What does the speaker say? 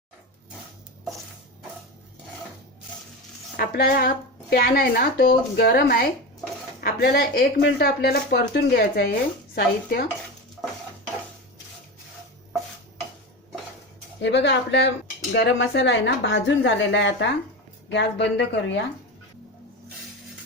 आपला हा पॅन आहे ना तो गरम आहे. आपल्याला 1 मिनिट आपल्याला परतून घ्यायचं आहे हे साहित्य. हे बघा, आपला गरम मसाला आहे ना भाजून झालेला आहे. आता गॅस बंद करूया.